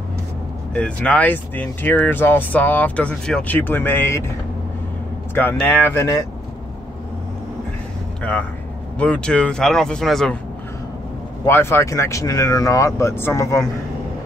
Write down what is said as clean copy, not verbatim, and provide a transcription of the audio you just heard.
Is nice. The interior's all soft, doesn't feel cheaply made. It's got nav in it. Bluetooth. I don't know if this one has a Wi-Fi connection in it or not, but some of them